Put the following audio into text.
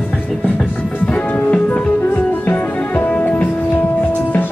(no speech)